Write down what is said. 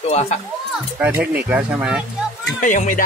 ตัว ได้เทคนิคแล้วใช่ไหม ยังไม่ได้